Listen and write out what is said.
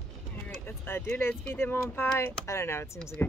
All right, that's Adieu les filles de mon pays. I don't know, it seems like a